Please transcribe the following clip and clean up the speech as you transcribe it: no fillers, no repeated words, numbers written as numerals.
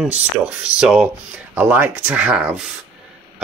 Stuff. So I like to have